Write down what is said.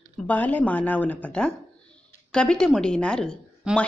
ಬಾಲೆ ಮಾನಾವುನ ಪದ ಕಬಿತೆ ಮುಡಿಯಿನಾರು.